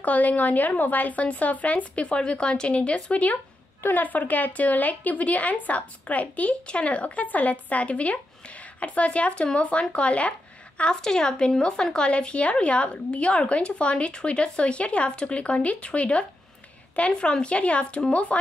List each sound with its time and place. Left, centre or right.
0.0 s speech: left
3.8 s speech: left
10.8 s speech: centre